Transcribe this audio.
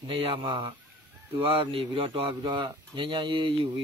နေရာမှာ သူကနေပြီးတော့ တွားပြီးတော့ ငြိမ်းချမ်းရေးယူပြီး။